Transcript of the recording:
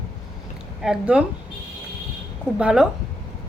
একদম খুব ভালো।